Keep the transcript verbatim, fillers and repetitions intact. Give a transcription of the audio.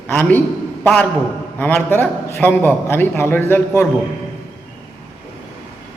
আমি পারবো, আমার দ্বারা সম্ভব, আমি ভালো রেজাল্ট করব।